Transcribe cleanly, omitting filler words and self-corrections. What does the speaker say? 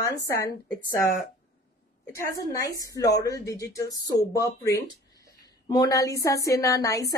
And it has a nice floral digital sober print. Mona Lisa Sena, nice.